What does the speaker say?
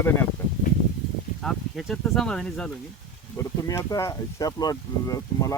समाधानी आहात का? ह्याच्यात तर समाधानी झालो मी. बरं, तुम्ही आता ह्या प्लॉट तुम्हाला.